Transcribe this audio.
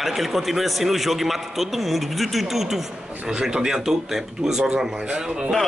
Que ele continue assim no jogo e mata todo mundo. O Júnior adiantou o tempo, 2 horas a mais. Não,